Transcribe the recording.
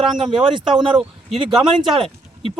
యంత్రాంగం వ్యవహరిస్తూ ఉన్నారు. ఇది గమనించాలి. ఇప్పుడు.